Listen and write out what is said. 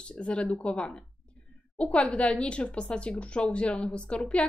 Zredukowany. Układ wydalniczy w postaci gruczołów zielonych u skorupiaków.